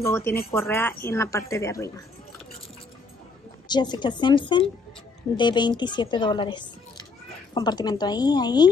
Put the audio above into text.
Luego tiene correa en la parte de arriba. Jessica Simpson de $27. Compartimento ahí, ahí.